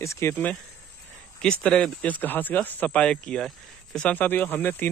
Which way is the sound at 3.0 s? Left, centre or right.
Centre.